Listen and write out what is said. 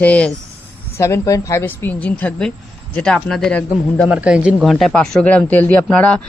7.5 HP engine থাকবে, যেটা আপনাদের একদম হুন্ডা মার্কা ইঞ্জিন। ঘন্টায় 500 গ্রাম তেল দিয়ে আপনারা।